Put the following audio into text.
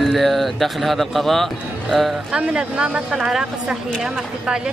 داخل هذا القضاء. Em منظمة مدخل العراق الصحية احتفالية.